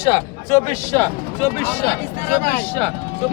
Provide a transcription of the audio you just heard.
2400, 2400, 2400।